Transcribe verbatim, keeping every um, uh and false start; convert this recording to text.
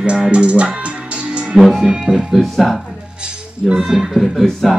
Igual. Yo siempre estoy sad, yo siempre estoy sad.